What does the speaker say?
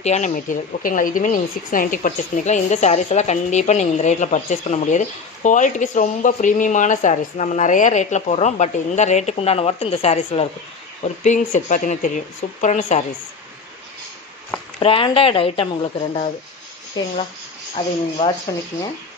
குவாலிட்டியான மெட்டீரியல், ஓகேங்களா? இதுவுமே நீங்கள் 690 பர்ச்சேஸ் பண்ணிக்கலாம். இந்த சாரீஸ் எல்லாம் கண்டிப்பாக நீங்கள் இந்த ரேட்டில் பர்ச்சேஸ் பண்ண முடியாது. குவாலிட்டி வைஸ் ரொம்ப ப்ரீமியமான சாரீஸ். நம்ம நிறைய ரேட்டில் போடுறோம். பட் இந்த ரேட்டுக்கு உண்டான ஒர்த் இந்த சாரீஸில் இருக்கும். ஒரு பிங்க் செட் பார்த்தீங்கன்னா தெரியும். சூப்பரான சாரீஸ், பிராண்டட் ஐட்டம் உங்களுக்கு ரெண்டாவது, ஓகேங்களா? அதை நீங்கள் வாட்ச் பண்ணிக்கோங்க.